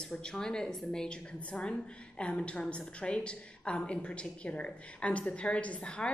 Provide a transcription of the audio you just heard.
Where China is the major concern in terms of trade in particular. And the third is the higher.